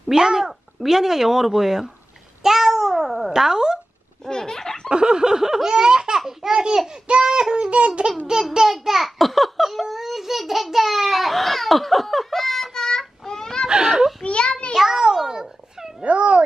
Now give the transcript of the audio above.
미안이가 영어로 뭐예요? 따우. 따우? 엄마가 미안해요.